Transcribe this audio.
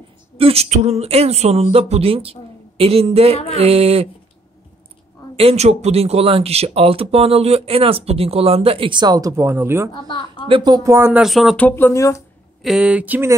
3 turun en sonunda puding elinde en çok puding olan kişi 6 puan alıyor. En az puding olan da eksi 6 puan alıyor. Baba, ve bu puanlar sonra toplanıyor. Kimin